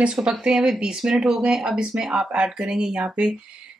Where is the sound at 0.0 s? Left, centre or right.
Right.